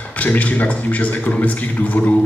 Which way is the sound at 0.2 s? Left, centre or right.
Left.